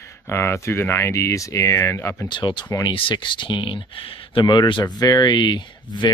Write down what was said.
through the 90s and up until 2016. The motors are very, very